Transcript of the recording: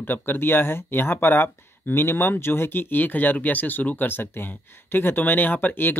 Up कर दिया है। यहाँ पर आप मिनिमम जो है कि 1000 रुपया से शुरू कर सकते हैं, ठीक है। तो मैंने यहाँ पर 1